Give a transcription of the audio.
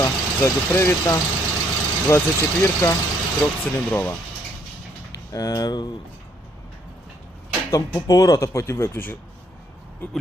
Задньопривідна, 24-ка, трьохциліндрова. Там по поворота потім виключу.